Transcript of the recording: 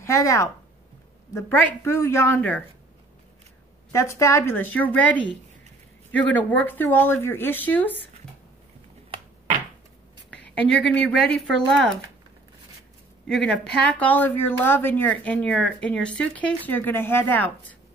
Head out. The bright blue yonder. That's fabulous. You're ready. You're going to work through all of your issues. And you're going to be ready for love. You're going to pack all of your love in your suitcase, and you're going to head out.